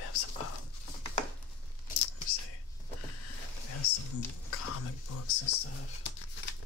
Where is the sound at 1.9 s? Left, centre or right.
Left.